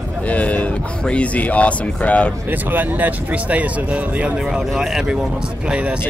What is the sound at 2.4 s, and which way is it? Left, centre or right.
Speech, right.